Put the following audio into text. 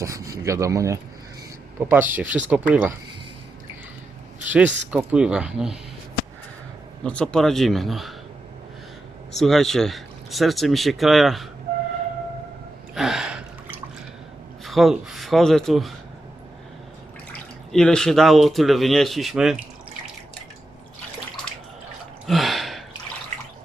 To wiadomo, nie? Popatrzcie, wszystko pływa. Wszystko pływa. No, no co poradzimy, no. Słuchajcie, serce mi się kraja. Wchodzę tu. Ile się dało, tyle wynieśliśmy.